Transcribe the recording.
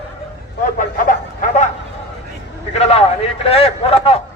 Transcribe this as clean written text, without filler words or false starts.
पण थांबा थांबा, तिकडे लावा आणि इकडे पोरा.